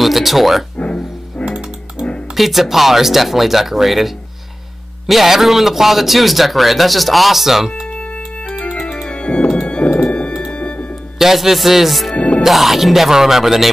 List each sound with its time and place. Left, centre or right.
0.0 s music: centre
1.4 s music: centre
2.3 s a man's voice: centre
9.1 s organ: left
10.5 s music: left
11.1 s a man's voice: centre
12.2 s music: left
12.4 s a man's voice: centre